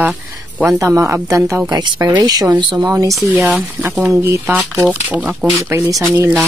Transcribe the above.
Kuan ta maabtan taw ka expiration. So mao ni siya akong gitapok ug akong gipailisan nila.